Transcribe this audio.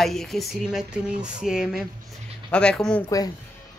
Che si rimettono insieme. Vabbè, comunque.